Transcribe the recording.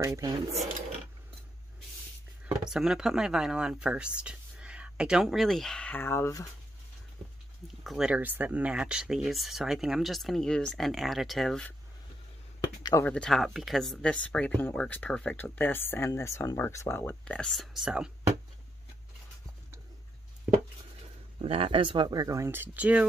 Spray paints. So I'm going to put my vinyl on first. I don't really have glitters that match these, so I think I'm just going to use an additive over the top because this spray paint works perfect with this and this one works well with this. So that is what we're going to do.